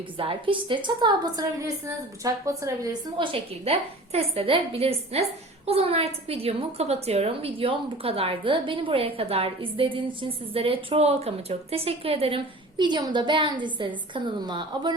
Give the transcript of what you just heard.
Güzel pişti. Çatal batırabilirsiniz, bıçak batırabilirsiniz. O şekilde test edebilirsiniz. O zaman artık videomu kapatıyorum. Videom bu kadardı. Beni buraya kadar izlediğiniz için sizlere çok ama çok teşekkür ederim. Videomu da beğendiyseniz kanalıma abone